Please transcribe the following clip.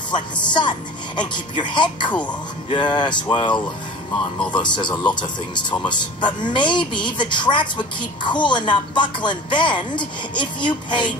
Reflect the sun and keep your head cool. Yes, well, my mother says a lot of things, Thomas. But maybe the tracks would keep cool and not buckle and bend if you paid.